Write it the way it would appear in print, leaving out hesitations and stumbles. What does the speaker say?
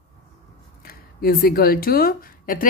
Is equal to എത്ര?